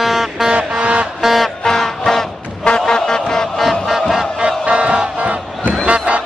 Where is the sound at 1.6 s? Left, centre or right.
Centre.